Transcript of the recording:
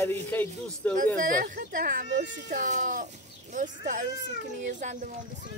ریخه دوست دوری. مثلا خطه هم باشی تا عروسی کنی یه زن ما بسونی.